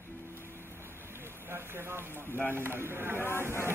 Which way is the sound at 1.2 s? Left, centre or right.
Right.